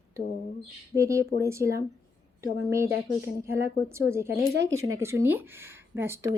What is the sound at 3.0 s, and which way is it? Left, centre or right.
Speech, centre.